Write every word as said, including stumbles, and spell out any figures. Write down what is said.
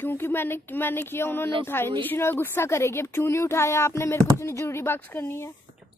क्योंकि मैंने मैंने किया, उन्होंने उठाया नहीं। शिनोई गुस्सा करेगी, अब क्यों नहीं उठाया आपने, मेरे को इतनी जरूरी बात करनी है।